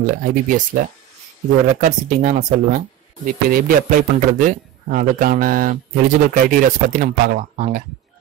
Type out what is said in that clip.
ஐபிபிஎஸ்ல. இது ஒரு record setting தான் நான் சொல்லுவேன். இது இப்போ இதை எப்படி அப்ளை பண்ணுறது, அதுக்கான எலிஜிபிள் க்ரைட்டீரியாஸ் பற்றி நம்ம பார்க்கலாம் வாங்க.